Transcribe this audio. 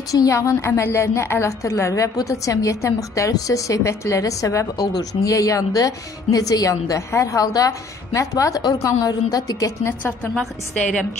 Üçün yanğın əməllərinə əl atırlar və bu da cəmiyyətdə müxtəlif söz söhbətlərə səbəb olur. Niyə yandı, necə yandı? Hər halda mətbuat orqanlarında diqqətinə çatdırmaq istəyirəm.